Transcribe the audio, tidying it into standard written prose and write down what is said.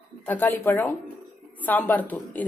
தக்காளி பழம், சாம்பார் தூள். இது.